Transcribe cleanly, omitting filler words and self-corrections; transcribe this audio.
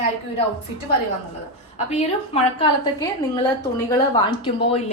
ആയിരിക്കും ഈ ഒരു ഔട്ട്ഫിറ്റ് വരിക എന്നുള്ളത്. അപ്പോൾ ഈ ഒരു മഴക്കാലത്തൊക്കെ നിങ്ങൾ തുണികൾ വാങ്ങിക്കുമ്പോൾ.